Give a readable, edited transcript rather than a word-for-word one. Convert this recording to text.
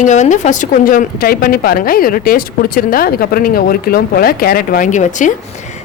நீங்கள் வந்து ஃபஸ்ட்டு கொஞ்சம் ட்ரை பண்ணி பாருங்கள். இது ஒரு டேஸ்ட் பிடிச்சிருந்தா அதுக்கப்புறம் நீங்கள் 1 கிலோ போல் கேரட் வாங்கி வச்சு.